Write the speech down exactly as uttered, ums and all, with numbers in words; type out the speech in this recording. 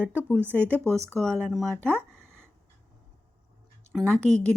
పులుసు అయితే పోసుకోవాలన్నమాట. నాకు ఈ గిన్నె.